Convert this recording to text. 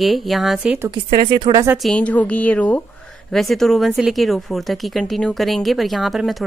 यहाँ से तो किस तरह से थोड़ा सा चेंज होगी ये रो। वैसे तो रो 1 से लेके रो 4 तक ही कंटिन्यू करेंगे, पर यहाँ पर मैं थोड़ा